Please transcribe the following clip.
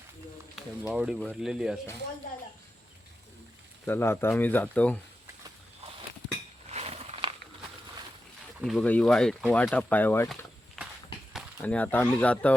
बावडी भरलेली असा. चला, आता आम्ही जातो. ही बघा, ही वाईट वाट, पायवाट. आणि आता आम्ही जातो.